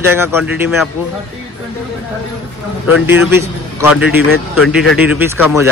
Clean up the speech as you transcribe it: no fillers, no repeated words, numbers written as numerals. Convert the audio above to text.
जाएगा क्वांटिटी में आपको 20 रुपीज़ क्वांटिटी में 20-30 रुपीज़ कम हो जाएगा।